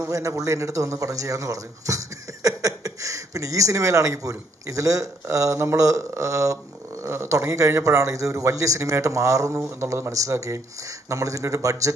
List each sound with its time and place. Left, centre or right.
0.0 s a man's voice: right